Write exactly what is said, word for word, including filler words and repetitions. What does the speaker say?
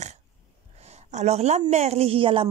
Alors la mère اللي هي la.